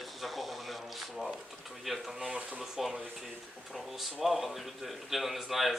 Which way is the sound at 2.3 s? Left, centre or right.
Right.